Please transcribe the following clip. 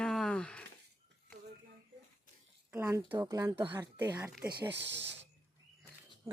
ক্লান্ত ক্লান্ত, হাঁটতে হাঁটতে শেষ।